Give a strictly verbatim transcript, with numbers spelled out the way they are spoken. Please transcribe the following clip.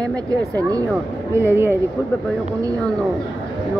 Metió ese niño y le dije, disculpe, pero yo con niños no, no.